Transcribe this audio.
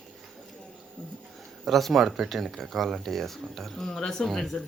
రసం ఆడ పెట్టండి, కావాలంటే చేసుకుంటారు. రసం ఫ్రెండ్స్ అది.